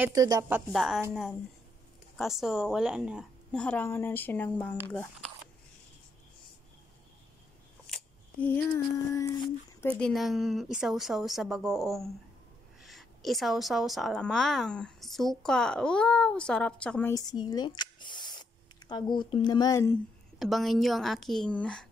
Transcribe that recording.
Ito dapat daanan. Kaso wala na. Naharangan na siya ng mangga. Ayan. Pwede nang isawsaw sa bagoong. Isawsaw sa alamang. Suka. Wow! Sarap tsaka may sili. Kagutom naman. Abangan nyo ang aking